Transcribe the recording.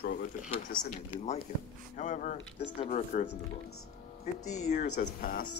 To purchase an engine like him. However, this never occurs in the books. 50 years has passed.